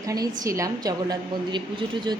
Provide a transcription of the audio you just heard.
এখানেই ছিলাম, জগন্নাথ মন্দিরে পুজো টুজো।